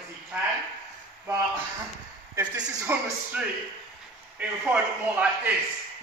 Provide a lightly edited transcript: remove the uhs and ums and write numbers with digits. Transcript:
You can, but if this is on the street, it would probably look more like this.